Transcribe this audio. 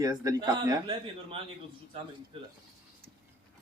Jest delikatnie. Tak, na glebie normalnie go zrzucamy i tyle.